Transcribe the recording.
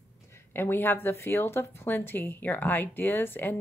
And we have the Field of Plenty. Your ideas and